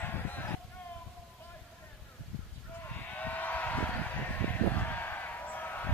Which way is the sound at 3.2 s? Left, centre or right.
Left.